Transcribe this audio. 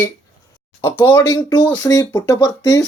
According to Sri Puttaparthi